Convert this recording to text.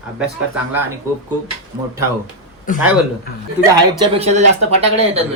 अभ्यास कर चांगला आणि खूप खूप मोठा हो. काय बोललो? तुझ्या हाईटच्या पेक्षा तर जास्त फटाकडे येतात.